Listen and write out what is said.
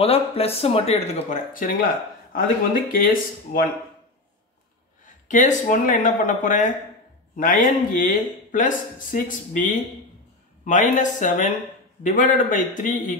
முதல் ப்ளஸ் மட்டும் எடுத்துக்க போகிறேன், சரிங்களா? அதுக்கு வந்து கேஸ் 1. கேஸ் 1ல என்ன பண்ண போகிறேன்? 9a plus 6b minus 7 divided by 3.